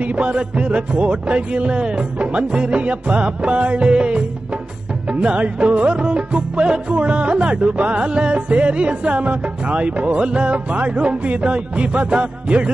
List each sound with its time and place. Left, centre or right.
0.0 s music: right